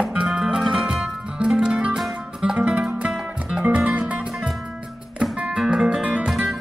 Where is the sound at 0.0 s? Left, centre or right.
Centre.